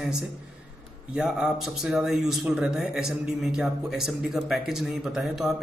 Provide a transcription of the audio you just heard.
हैं ऐसे। या आप सबसे ज़्यादा यूजफुल रहता है SMD में कि आपको SMD का पैकेज नहीं पता है तो आप।